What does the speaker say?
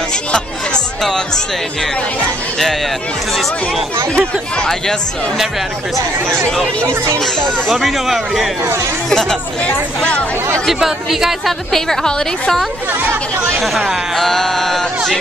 So I'm staying here. Yeah. Because he's cool. I guess so. Never had a Christmas here. So let me know how it is. Do both of you guys have a favorite holiday song?